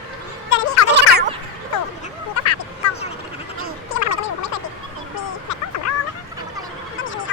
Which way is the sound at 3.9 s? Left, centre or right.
Left.